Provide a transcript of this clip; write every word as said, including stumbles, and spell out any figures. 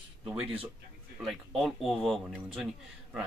The weight is like all over भन्ने हुन्छ नि। र।